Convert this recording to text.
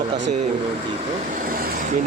Kasi Puno dito.